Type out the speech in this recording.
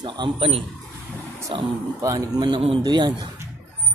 Na company. Sa panig man ng mundo yan.